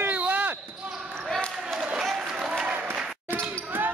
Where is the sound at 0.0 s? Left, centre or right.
Right.